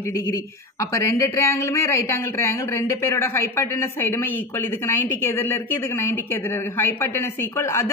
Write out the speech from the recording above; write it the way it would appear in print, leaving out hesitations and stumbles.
Degree. அப்போ ரெண்டு ட்ரையாங்கிளுமே right angle triangle, ரெண்டு பேரோட ஹைபாட்டனஸ் சைடுமே ஈக்குவல். இதுக்கு 90க்கு எதிரில் இருக்குது, இதுக்கு 90க்கு எதிரில் இருக்குது. Hypotenuse equal.